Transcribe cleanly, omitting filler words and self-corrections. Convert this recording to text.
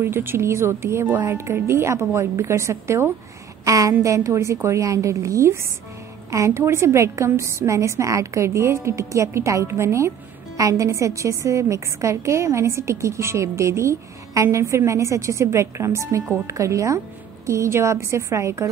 जो चिलीज़ होती है वो ऐड कर दी, आप अवॉइड भी कर सकते हो। एंड then थोड़ी सी coriander leaves and थोड़े से ब्रेड क्रम्स मैंने इसमें ऐड कर दिए कि टिक्की आपकी टाइट बने। एंड then इसे अच्छे से मिक्स करके मैंने इसे टिक्की की shape they the. And then फिर मैंने इसे अच्छे से ब्रेड क्रम्स में कोट कर लिया कि जब आप इसे फ्राई करो।